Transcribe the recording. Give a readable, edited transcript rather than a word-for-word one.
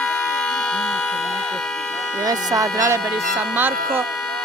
Rimessa laterale per il San Marco.